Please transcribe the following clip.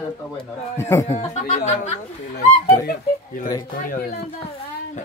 Está bueno. Y la historia del...